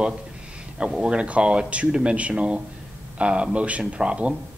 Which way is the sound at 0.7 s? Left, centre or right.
Right.